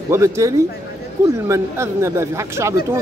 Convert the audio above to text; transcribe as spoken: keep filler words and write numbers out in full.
وبالتالي كل من أذنب في حق الشعب التونسي.